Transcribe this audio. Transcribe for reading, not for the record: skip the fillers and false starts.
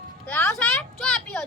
લાવો સાહેબ, ચો આપી.